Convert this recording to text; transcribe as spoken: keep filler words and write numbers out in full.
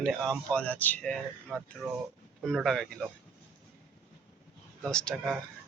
এখানে আম পাওয়া যাচ্ছে মাত্র পনেরো টাকা কিলো, দশ টাকা।